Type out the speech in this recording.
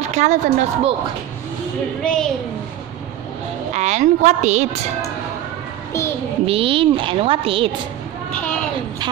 Color the notebook? Green. And what is? Pink. Bean. And what is? Pen.